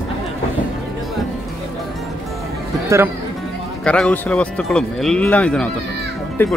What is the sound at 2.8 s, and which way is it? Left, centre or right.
Speech, centre.